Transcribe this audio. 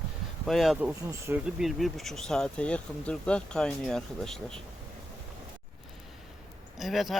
Bayağı da uzun sürdü. 1-1,5 saate yakındır da kaynıyor arkadaşlar. Evet.